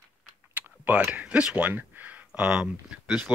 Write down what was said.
But this one, this